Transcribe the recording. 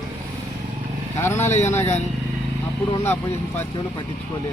కారణాలు ఏమైనా కానీ అప్పుడు ఉన్న అపోజిషన్ పార్టీ వాళ్ళు పట్టించుకోలేదు.